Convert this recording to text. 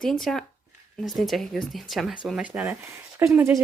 Na zdjęciach jakiego zdjęcia masło maślane. W każdym razie.